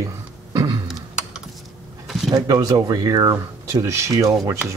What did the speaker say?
That goes over here to the shield, which is